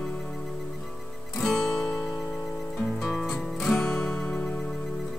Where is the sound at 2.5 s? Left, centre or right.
Left.